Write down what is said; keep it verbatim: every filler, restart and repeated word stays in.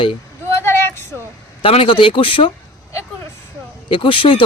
দু হাজার একশো। তার মানে কত? একুশশো। একুশশো। একুশশোই তো।